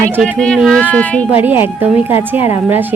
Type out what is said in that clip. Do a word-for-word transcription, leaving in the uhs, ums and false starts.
জেঠুর মেয়ে শ্বশুর বাড়ি একদমই কাছে, আর আমরা।